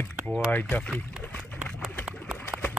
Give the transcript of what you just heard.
Boy, Duffy.